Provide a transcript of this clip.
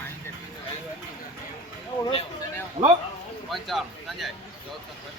95 95 Sanjay 1400.